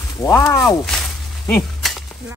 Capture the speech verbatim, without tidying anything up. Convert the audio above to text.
Wow. Nih.